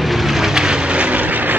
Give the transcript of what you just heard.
(no speech)